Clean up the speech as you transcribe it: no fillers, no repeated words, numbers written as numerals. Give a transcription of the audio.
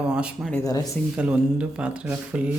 Wash ಮಾಡಿದ್ದಾರೆ. ಸಿಂಕಲ್ಲಿ ಒಂದು ಪಾತ್ರೆ ಫುಲ್.